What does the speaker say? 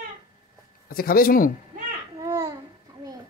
আচ্ছা খাবে শুনু? খাবে।